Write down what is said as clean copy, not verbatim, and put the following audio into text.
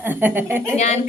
ഞാൻ.